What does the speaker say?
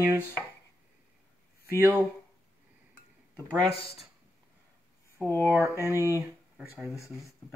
Feel the breast for any, or sorry, this is the